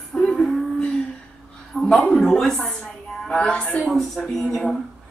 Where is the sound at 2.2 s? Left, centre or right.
Centre.